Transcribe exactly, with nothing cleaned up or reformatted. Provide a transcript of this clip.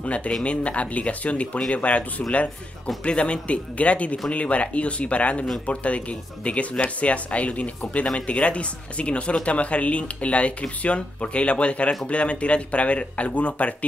Una tremenda aplicación disponible para tu celular, completamente gratis, disponible para iOS y para Android, no importa de qué, de qué celular seas, ahí lo tienes completamente gratis. Así que nosotros te vamos a dejar el link en la descripción, porque ahí la puedes descargar completamente gratis para ver algunos partidos.